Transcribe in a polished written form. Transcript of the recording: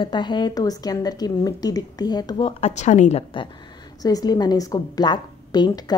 रहता है तो उसके अंदर की मिट्टी दिखती है तो वो अच्छा नहीं लगता है। सो इसलिए मैंने इसको ब्लैक पेंट कर।